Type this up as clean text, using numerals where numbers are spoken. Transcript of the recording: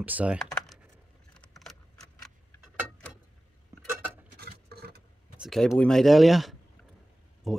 So it's the cable we made earlier, all